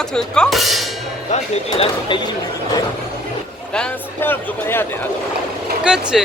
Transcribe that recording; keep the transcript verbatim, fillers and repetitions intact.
될까? 난 되지. 난 지금 백이십육인데. 난 스페어를 무조건 해야 돼. 나도. 그치?